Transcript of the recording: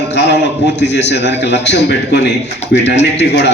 కాలంలో పూర్తి చేసేదానికి లక్ష్యం పెట్టుకొని వీటన్నిటినీ కూడా.